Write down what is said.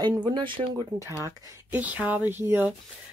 Einen wunderschönen guten Tag. Ich habe hier